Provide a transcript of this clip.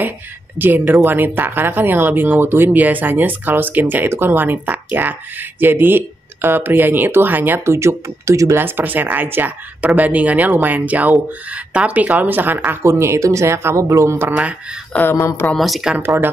Gender wanita, karena kan yang lebih ngebutuhin biasanya kalau skincare itu kan wanita ya. Jadi prianya itu hanya 17% aja. Perbandingannya lumayan jauh. Tapi kalau misalkan akunnya itu misalnya kamu belum pernah mempromosikan produk.